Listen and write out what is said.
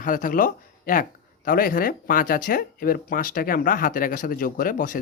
হাতে থাকলো 1। তাহলে এখানে 5 আছে, এবার 5টাকে আমরা হাতের 1-এর সাথে যোগ করে বসে।